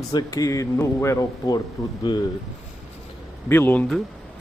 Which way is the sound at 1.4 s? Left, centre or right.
Left.